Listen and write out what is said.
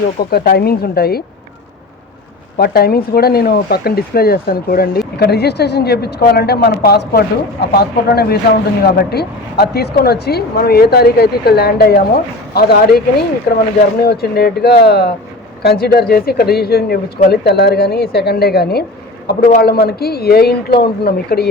ఒక్కొక్క టైమింగ్స్ ఉంటాయి. వాటి టైమింగ్స్ కూడా నేను పక్కన డిస్ప్లే చేస్తాను, చూడండి. ఇక్కడ రిజిస్ట్రేషన్ చేయించుకోవాలంటే మన పాస్పోర్ట్, ఆ పాస్పోర్ట్లోనే వీసా ఉంటుంది కాబట్టి అది తీసుకొని వచ్చి మనం ఏ తారీఖు అయితే ఇక్కడ ల్యాండ్ అయ్యామో ఆ తారీఖుని ఇక్కడ మనం జర్మనీ వచ్చిన డేట్గా కన్సిడర్ చేసి ఇక్కడ రిజిస్ట్రేషన్ చేయించుకోవాలి, తెల్లారి కానీ సెకండ్ డే కానీ. అప్పుడు వాళ్ళు మనకి ఏ ఇంట్లో ఉంటున్నాం, ఇక్కడ.